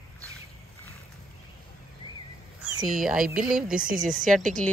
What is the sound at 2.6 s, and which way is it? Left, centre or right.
Speech, centre.